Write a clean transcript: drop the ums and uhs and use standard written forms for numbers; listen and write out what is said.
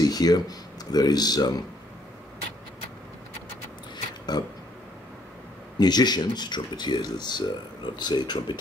Here there is musicians, trumpeteers, let's not say trumpeteers.